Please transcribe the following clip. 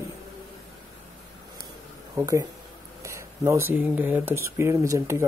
Okay, now seeing here the superior mesenteric.